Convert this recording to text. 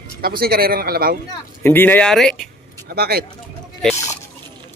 Tapos yung karera ng kalabaw? Hindi nayari. Ah, bakit?